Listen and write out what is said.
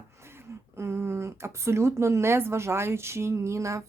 Абсолютно не зважаючи ні на